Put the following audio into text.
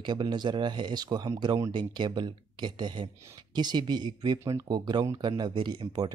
Cable नज़र आ रहा है, इसको हम ग्राउंडिंग केबल कहते हैं। किसी भी इक्विपमेंट को ग्राउंड करना वेरी इंपॉर्टेंट।